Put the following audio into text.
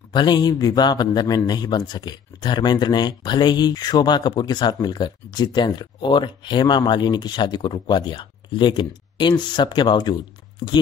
भले ही विवाह बंधन में नहीं बन सके, धर्मेंद्र ने भले ही शोभा कपूर के साथ मिलकर जितेंद्र और हेमा मालिनी की शादी को रुकवा दिया, लेकिन इन सब के बावजूद ये